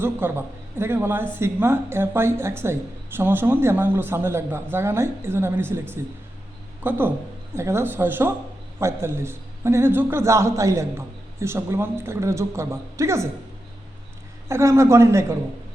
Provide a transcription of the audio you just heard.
যোগ করবা। এটাকে বলা হয় sigma FI XI সমান সমান দিয়ে মানগুলো সামনে লিখবা, জায়গা নাই এই জন্য আমি নিচে লিখছি। কত? 1645। মানে এখানে যোগ করে যা আছে তাই লিখবা, এই সবগুলো মান ক্যালকুলেটারে যোগ করবা, ঠিক আছে? এখন আমরা গণ নির্ণয় করবো।